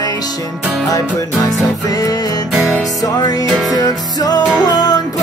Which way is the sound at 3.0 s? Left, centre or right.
Left.